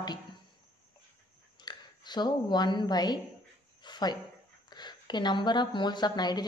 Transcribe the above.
So 1 by 5. Okay, number of moles of nitrogen.